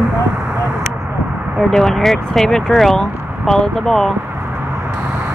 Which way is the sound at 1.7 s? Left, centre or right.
Centre.